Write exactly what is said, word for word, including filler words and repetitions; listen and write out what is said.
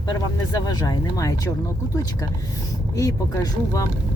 Тепер вам не заважає, немає чорного куточка. І покажу вам.